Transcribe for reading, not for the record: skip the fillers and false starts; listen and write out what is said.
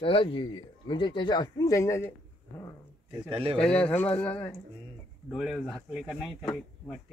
त्याला म्हणजे त्याच्या असून जाईल ना ते. त्याला समजणार नाही. डोळे झाकले का नाही त्याला वाटते.